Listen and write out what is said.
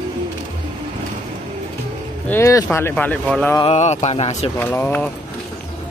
Wis balik-balik bolo, panas bolo.